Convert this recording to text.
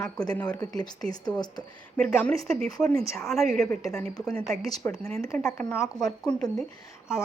నాకు కుదిరిన వరకు క్లిప్స్ తీస్తూ వస్తూ, మీరు గమనిస్తే బిఫోర్ నేను చాలా వీడియో పెట్టేదాన్ని, ఇప్పుడు కొంచెం తగ్గించి పెడుతున్నాను. ఎందుకంటే అక్కడ నాకు వర్క్ ఉంటుంది. ఆ.